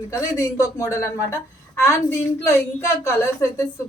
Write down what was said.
కదా, ఇది ఇంకొక మోడల్ అనమాట. అండ్ దీంట్లో ఇంకా కలర్స్ అయితే.